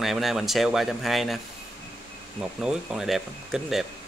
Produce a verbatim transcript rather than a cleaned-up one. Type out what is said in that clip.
Này bữa nay mình sale ba trăm hai mươi nè. Một núi, con này đẹp, kính đẹp.